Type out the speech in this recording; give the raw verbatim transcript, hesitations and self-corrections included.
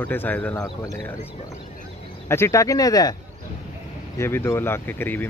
छोटे साइज है लाख वाले यार इस बार। अच्छा चिट्टा कितने का है? ये भी दो लाख के करीब ही।